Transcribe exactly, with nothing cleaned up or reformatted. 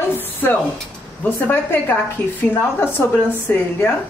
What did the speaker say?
São, você vai pegar aqui final da sobrancelha.